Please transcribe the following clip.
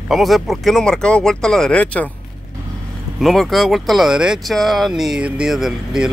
Vamos a ver por qué no marcaba vuelta a la derecha. No marcaba vuelta a la derecha, ni del